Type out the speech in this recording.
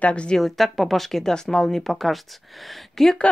Так сделать, так по башке даст, мало не покажется.